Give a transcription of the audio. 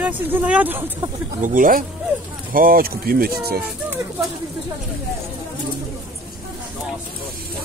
Ja się nie najadłam. W ogóle? Chodź, kupimy ci coś.